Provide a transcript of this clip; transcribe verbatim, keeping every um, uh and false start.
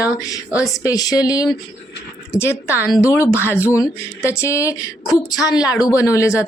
Specially जे तांदूळ भाजून त्याचे खूप छान लाडू बनवले जातात.